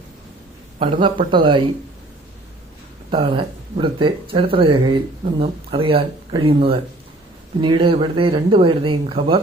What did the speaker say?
മരണപ്പെട്ടതായിട്ടാണ് ഇവിടുത്തെ ചരിത്രരേഖയിൽ നിന്നും അറിയാൻ കഴിയുന്നത്. പിന്നീട് ഇവിടുത്തെ രണ്ടുപേരുടെയും ഖബർ.